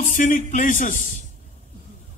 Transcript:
Scenic places.